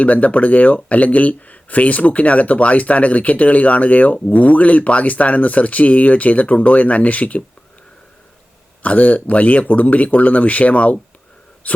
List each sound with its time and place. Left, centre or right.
0.0 s speech: left
8.8 s speech: left